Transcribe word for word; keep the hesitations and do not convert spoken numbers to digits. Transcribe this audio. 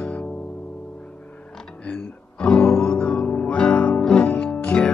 And all the while we kept.